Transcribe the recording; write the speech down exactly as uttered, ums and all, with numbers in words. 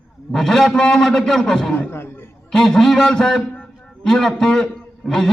ગુજરાત વાળા માટે કેમ કશું નહીં? કેજરીવાલ સાહેબ એ વખતે.